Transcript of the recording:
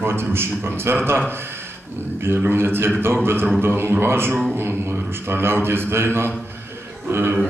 Už šį koncertą. Gėlių ne tiek daug, bet raudonų rožių, nu, ir už tą liaudies dainą.